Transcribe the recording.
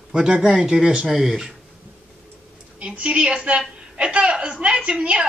Вот такая интересная вещь. Интересно. Это, знаете, мне